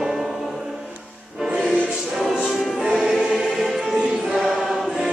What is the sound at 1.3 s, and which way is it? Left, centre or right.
Music, centre.